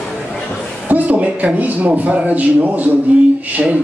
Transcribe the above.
Questo meccanismo farraginoso di scelta.